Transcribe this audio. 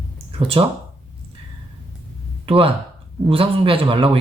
그렇죠? 또한 우상숭배하지 말라고.